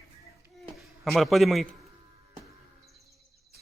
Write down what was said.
आम्हाला पदी मग एक.